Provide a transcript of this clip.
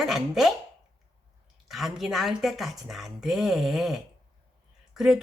안 돼? 감기 나을 때까지는 안 돼. 그래도.